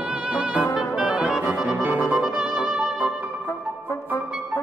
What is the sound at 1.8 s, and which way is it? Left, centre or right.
Music, right.